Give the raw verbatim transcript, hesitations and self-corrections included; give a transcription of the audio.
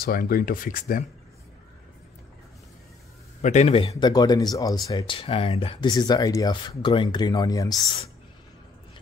So I'm going to fix them. But anyway, the garden is all set, and this is the idea of growing green onions.